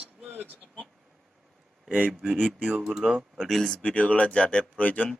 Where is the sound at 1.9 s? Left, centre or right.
Right.